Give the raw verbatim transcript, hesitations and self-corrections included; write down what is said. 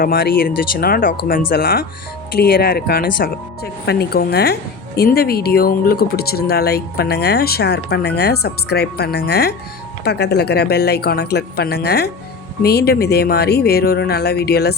மாதிரி இருந்துச்சுன்னா டாக்குமெண்ட்ஸ் எல்லாம் கிளியராக இருக்கான்னு செக் பண்ணிக்கோங்க. இந்த வீடியோ உங்களுக்கு பிடிச்சிருந்தா லைக் பண்ணுங்கள், ஷேர் பண்ணுங்கள், சப்ஸ்கிரைப் பண்ணுங்கள். பக்கத்தில் இருக்கிற பெல் ஐக்கானை கிளிக் பண்ணுங்கள். மீண்டும் இதே மாதிரி வேறொரு நல்ல வீடியோவில்.